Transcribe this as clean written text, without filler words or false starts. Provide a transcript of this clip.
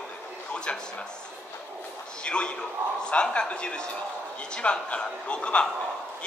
到着します。白色三角印の1番から6番。